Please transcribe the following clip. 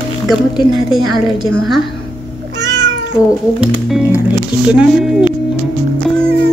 Gamutin natin yung allergy mo, ha? Oo, may allergy ka na naman eh.